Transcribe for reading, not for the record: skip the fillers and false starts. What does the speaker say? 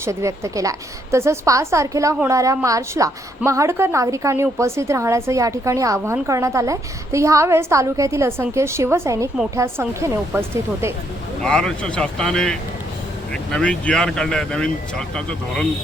निषेध व्यक्त केला. तसंच 5 तारखेला होणाऱ्या मार्चला महाडकर नागरिकांनी उपस्थित राहण्याचं या ठिकाणी आवाहन करण्यात आलंय. तर ह्यावेळेस तालुक्यातील असंख्य शिवसैनिक मोठ्या संख्येने उपस्थित होते. महाराष्ट्र शासनाने एक नवीन GR काढलं आहे, नवीन शासनाचं धोरण.